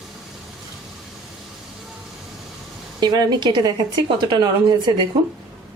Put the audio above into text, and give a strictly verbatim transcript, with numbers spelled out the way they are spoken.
এবার আমি কেটে দেখাচ্ছি কতটা নরম হয়েছে, দেখুন।